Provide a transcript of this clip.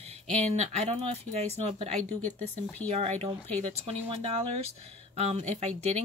And I don't know if you guys know it, but I do get this in PR. I don't pay the $21. If I didn't